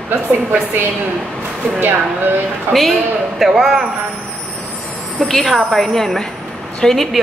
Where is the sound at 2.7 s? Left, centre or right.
Centre.